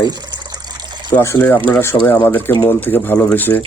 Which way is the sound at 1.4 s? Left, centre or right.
Left.